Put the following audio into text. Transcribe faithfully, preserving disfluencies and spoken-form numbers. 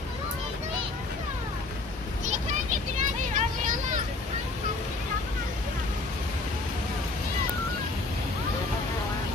İlk önce biraz.